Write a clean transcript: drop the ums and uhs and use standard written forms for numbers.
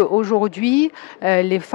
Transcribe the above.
Aujourd'hui, les